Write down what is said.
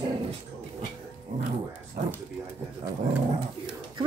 His co-worker, who asked not to be identified for fear of